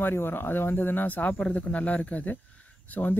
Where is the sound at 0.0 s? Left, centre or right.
Left.